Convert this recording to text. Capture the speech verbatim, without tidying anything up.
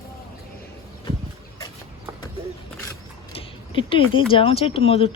Kit, ఇది జామ చెట్టు మొదటి.